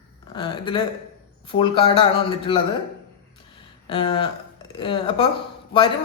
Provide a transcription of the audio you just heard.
ഇതിൽ ഫുൾ കാർഡാണ് വന്നിട്ടുള്ളത്. അപ്പോൾ വരും.